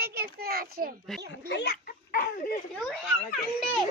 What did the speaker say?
किसने আছে?